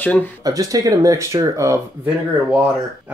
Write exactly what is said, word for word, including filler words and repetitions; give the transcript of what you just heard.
I've just taken a mixture of vinegar and water.